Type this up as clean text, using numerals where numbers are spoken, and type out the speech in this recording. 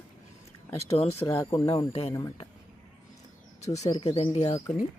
ఆ స్టోన్స్ రాకుండా ఉంటాయన్నమాట. చూశారు కదండి ఆకుని.